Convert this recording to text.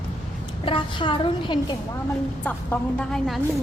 ราคารุ่นเทนเก่งว่ามันจับต้องได้นะ